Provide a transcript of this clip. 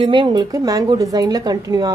இதுவுமே உங்களுக்கு மேங்கோ டிசைனில் கண்டினியூ.